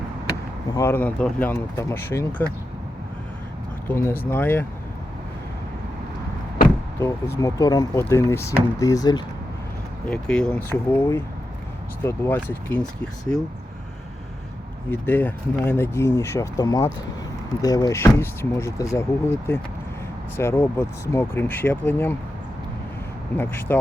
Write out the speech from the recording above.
Гарна доглянута машинка. Хто не знає, то з мотором 1,7 дизель, який ланцюговий, 120 кінських сил. Йде найнадійніший автомат DV6, можете загуглити. Це робот з мокрим щепленням. На кшталт.